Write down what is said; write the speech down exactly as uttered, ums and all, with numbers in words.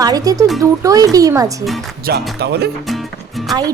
বাড়িতে তো দুটোই ডিম আছে। যা তাহলে। আই.